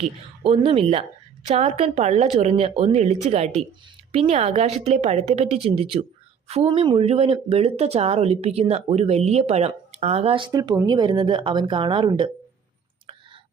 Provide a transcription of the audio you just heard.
ഒന്നുമില്ല. ചാർക്കൻ പള്ള ചൊറിഞ്ഞ് ഒന്ന് ഇളിച്ചു കാട്ടി. പിന്നെ ആകാശത്തിലെ പഴത്തെപ്പറ്റി ചിന്തിച്ചു. ഭൂമി മുഴുവനും വെളുത്ത ചാറൊലിപ്പിക്കുന്ന ഒരു വലിയ പഴം ആകാശത്തിൽ പൊങ്ങി വരുന്നത് അവൻ കാണാറുണ്ട്.